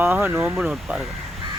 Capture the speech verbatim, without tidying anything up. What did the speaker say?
நோன்பு நோட்பார்கள்.